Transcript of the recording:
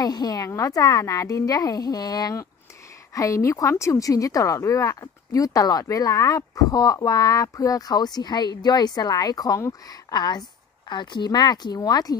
ให้แห้งเนาะจ้า หน้าดินอย่าให้แห้ง ให้มีความชุ่มชื้นอยู่ตลอดเวลา อยู่ตลอดเวลา เพราะว่าเพื่อเขาสิให้ย่อยสลายของขี้ม้าขี้งัวที่